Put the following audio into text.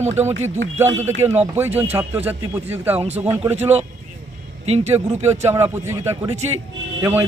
মোটামুটি দুর্দান্ত থেকে 90 জন ছাত্রছাত্রী প্রতিযোগিতায় অংশগ্রহণ করেছিল। তিনটে গ্রুপে হচ্ছে আমরা প্রতিযোগিতা করেছি এবং।